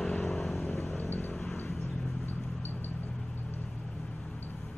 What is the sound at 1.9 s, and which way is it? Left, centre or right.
Vehicle, centre.